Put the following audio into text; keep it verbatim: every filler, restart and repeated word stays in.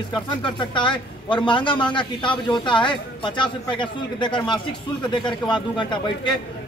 निष्कर्षण कर सकता है। और महंगा महंगा किताब जो होता है पचास रुपए का शुल्क देकर, मासिक शुल्क देकर के वहाँ दो घंटा बैठ के।